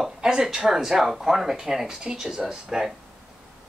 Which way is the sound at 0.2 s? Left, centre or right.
Centre.